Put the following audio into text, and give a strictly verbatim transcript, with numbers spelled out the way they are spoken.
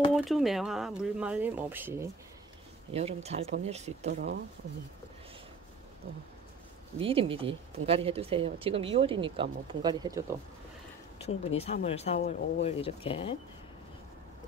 호주매화 물말림 없이 여름 잘 보낼 수 있도록 음, 또 미리미리 분갈이 해주세요. 지금 이월이니까 뭐 분갈이 해줘도 충분히 삼월, 사월, 오월 이렇게.